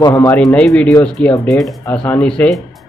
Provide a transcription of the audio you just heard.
हमारी नई वीडियोस की अपडेट आसानी से।